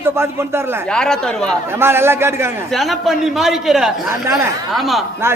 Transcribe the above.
பார்த்து பொண்ணு தரல. யாரா தருவா? ஏமா நல்லா கேட்டுக்காங்க. சென பண்ணி மாறிக்கிற. நான் தானே. ஆமா. நான்.